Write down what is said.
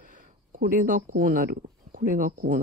これがこうなる。これがこうなる。